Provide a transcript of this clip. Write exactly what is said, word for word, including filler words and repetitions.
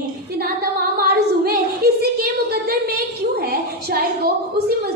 कि ना तमाम आरज़ुएं इसी के मुकद्दर में क्यों है। शायर को उसी।